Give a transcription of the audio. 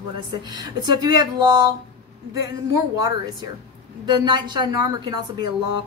What I said. So if you have law, more water is here. The knight in shining armor can also be a law.